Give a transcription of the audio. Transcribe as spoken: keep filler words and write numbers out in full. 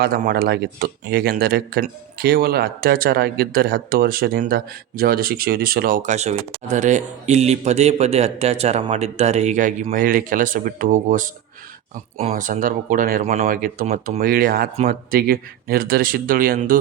ವಾದ ಮಾಡಲಾಗಿತ್ತು. ಹೇಗೆಂದರೆ, ಕೇವಲ ಅತ್ಯಾಚಾರ ಆಗಿದ್ದರೆ ಹತ್ತು ವರ್ಷದಿಂದ ಜೀವಾವಧಿ ಶಿಕ್ಷೆ ವಿಧಿಸಲು ಅವಕಾಶವಿತ್ತು. ಆದರೆ ಇಲ್ಲಿ ಪದೇ ಪದೇ ಅತ್ಯಾಚಾರ ಮಾಡಿದ್ದಾರೆ. ಹೀಗಾಗಿ ಮಹಿಳೆ ಕೆಲಸ ಬಿಟ್ಟು ಹೋಗುವ ಸಂದರ್ಭ ಕೂಡ ನಿರ್ಮಾಣವಾಗಿತ್ತು ಮತ್ತು ಮಹಿಳೆ ಆತ್ಮಹತ್ಯೆಗೆ ನಿರ್ಧರಿಸಿದ್ದಳು ಎಂದು.